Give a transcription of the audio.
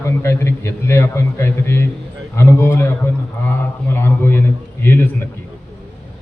आपण काहीतरी घेतले, आपण काहीतरी अनुभवले, आपण हा तुम्हाला अनुभव येईलच नक्की.